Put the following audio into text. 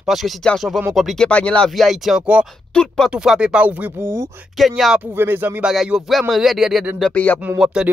Paske sitiyasyon vrèman konplike, pa gen lavi Ayiti ankò, tout pòt ou frape pa ouvri pou ou. Kenya apwouve mezanmi, bagay yo vrèman rèd rèd rèd anndan peyi a pou moman w ap tande.